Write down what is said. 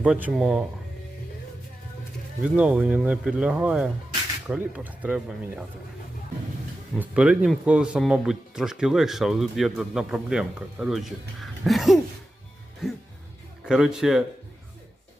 Бачимо, відновлення не підлягає, каліпер треба міняти. Ну, з переднім колесом, мабуть, трошки легше, але тут є одна проблемка. Коротше.